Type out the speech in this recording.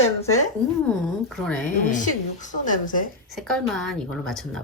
냄새? 그러네. 음식 육수 냄새? 색깔만 이걸로 맞췄나.